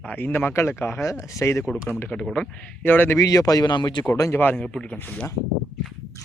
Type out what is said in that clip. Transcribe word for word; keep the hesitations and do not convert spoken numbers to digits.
இந்த மக்களுக்காக செய்து கொடுக்கணும்னு கேட்டுக்கொள்கிறேன். இதோட இந்த வீடியோ பதிவை நான் முடிச்சு கொள்கிறேன். இங்கே பாருங்கள் எப்படி இருக்குன்னு சொல்லியா.